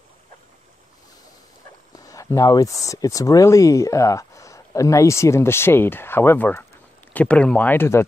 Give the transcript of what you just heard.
Now it's really nice here in the shade. However, keep it in mind that